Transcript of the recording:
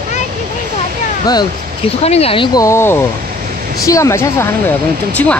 지금 가자. 계속 하는 게 아니고 시간 맞춰서 하는 거야. 그럼 좀 지금.